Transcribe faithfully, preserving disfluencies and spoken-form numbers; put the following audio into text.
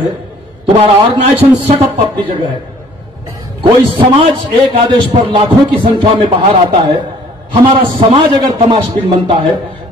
है, तुम्हारा organisation setup अपनी जगह है। कोई समाज एक आदेश पर लाखों की संख्या में बाहर आता है, हमारा समाज अगर तमाशबीन बनता है।